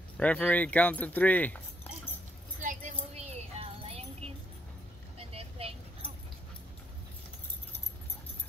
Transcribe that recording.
Referee, count to three. It's like the movie Lion King when they're playing.